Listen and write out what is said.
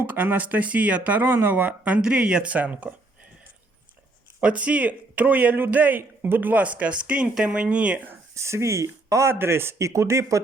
Анастасія Таранова, Андрій Яценко. Оці троє людей, будь ласка, скиньте мені свій адрес і куди.